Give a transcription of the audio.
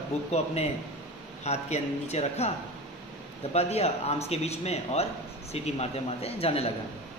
Book को अपने हाथ के नीचे रखा, दबा दिया आर्म्स के बीच में और सीटी मारते मारते जाने लगा।